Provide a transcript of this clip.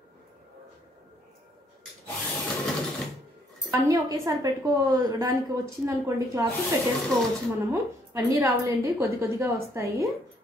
అన్నీ ఒకేసారి పెట్టుకోవడానికి వచ్చిందనుకోండి క్లాత్ పెట్టేసుకోవచ్చు మనము. అన్నీ రావులేండి, కొద్ది కొద్దిగా వస్తాయి.